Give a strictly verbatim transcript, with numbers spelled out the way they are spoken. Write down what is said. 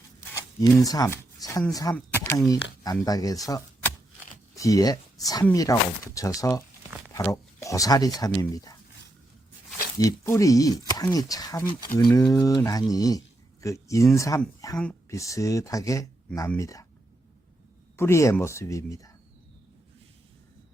인삼, 산삼 향이 난다고 해서 뒤에 삼이라고 붙여서 바로 고사리삼입니다. 이 뿌리 향이 참 은은하니 그 인삼 향 비슷하게 납니다. 뿌리의 모습입니다.